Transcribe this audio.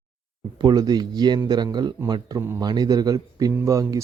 இப்பொழுது இயந்திரங்கள் மற்றும் மனிதர்கள் பின்வாங்கி.